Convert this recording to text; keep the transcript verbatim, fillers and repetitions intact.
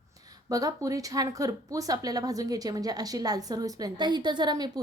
बघा, पुरी छान खरपूस आपल्याला भाजून घ्यायची, म्हणजे अशी लालसर होईपर्यंत. इथं जरा मी.